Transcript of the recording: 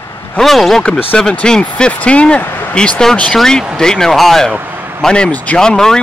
Hello and welcome to 1715 East 3rd Street, Dayton, Ohio. My name is John Murray.